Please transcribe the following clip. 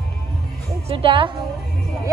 Sudah?